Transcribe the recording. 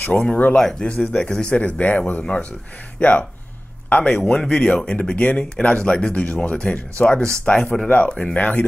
Show him in real life. This is that. Because he said his dad was a narcissist. Yeah. I made one video in the beginning, and I just like, this dude just wants attention. So I just stifled it out, and now he